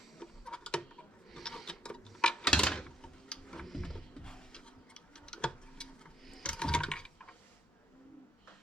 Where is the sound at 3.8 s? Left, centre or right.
Left.